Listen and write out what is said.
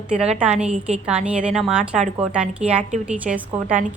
తిరగటానికి కానీ ఏదైనా మాట్లాడుకోవటానికి, యాక్టివిటీ చేసుకోవటానికి.